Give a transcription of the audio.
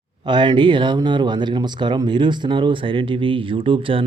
Hi అండి, ఎలా ఉన్నారు? అందరికీ నమస్కారం. మీరు చూస్తున్నారు siren TV YouTube channel.